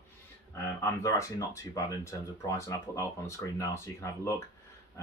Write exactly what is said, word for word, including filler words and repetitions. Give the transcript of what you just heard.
Um, and they're actually not too bad in terms of price, and I'll put that up on the screen now so you can have a look.